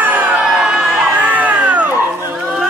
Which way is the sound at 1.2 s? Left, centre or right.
Right.